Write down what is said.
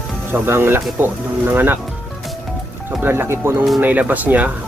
Sobrang laki po nung nanganak. Sobrang laki po nung nailabas niya.